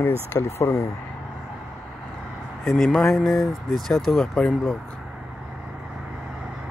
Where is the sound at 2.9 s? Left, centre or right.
Centre.